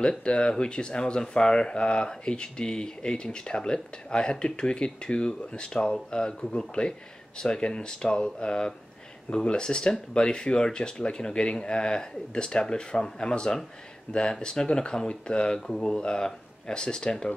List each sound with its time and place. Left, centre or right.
0.2 s speech: centre